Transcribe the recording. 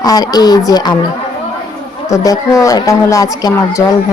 আর এই যে আমি। তো দেখো, এটা হলো আজকে আমার জল।